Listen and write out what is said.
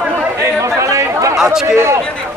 আজকে।